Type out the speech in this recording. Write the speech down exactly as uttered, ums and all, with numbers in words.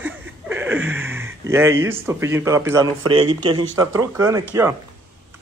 E é isso, tô pedindo pra ela pisar no freio ali, porque a gente tá trocando aqui, ó.